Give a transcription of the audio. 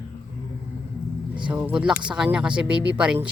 So, good luck sa kanya kasi baby pa rin siya.